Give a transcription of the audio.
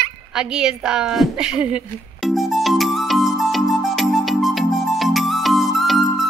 Aquí están.